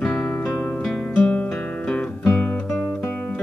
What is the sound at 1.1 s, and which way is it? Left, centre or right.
Guitar, left.